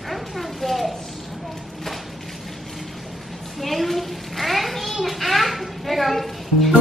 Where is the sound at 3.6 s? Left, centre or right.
Centre.